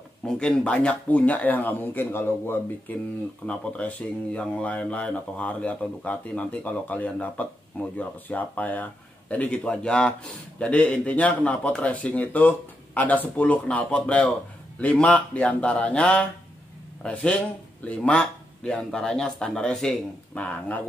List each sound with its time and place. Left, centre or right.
0.2 s speech: centre; by 3.0 s left
3.4 s speech: centre